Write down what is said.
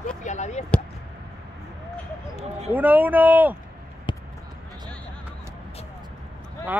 A la diestra. 1-1.